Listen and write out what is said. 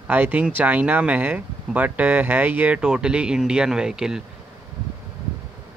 I think China में है, but है ये totally Indian vehicle.